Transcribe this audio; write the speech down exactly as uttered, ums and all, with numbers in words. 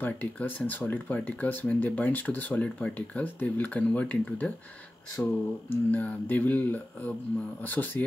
Particles and solid particles, when they binds to the solid particles, they will convert into the so um, uh, they will um, associate.